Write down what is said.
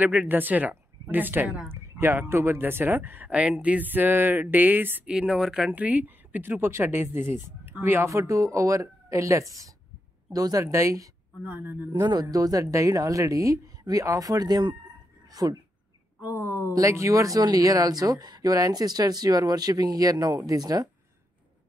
Celebrate Dasara this time. Dasara. Yeah, October Dasara. And these days in our country, Pitrupaksha days this is. We offer to our elders. Those are die. No. No, those are died already. We offer them food. Oh, Like yours only here also. Your ancestors you are worshipping here now. This, na?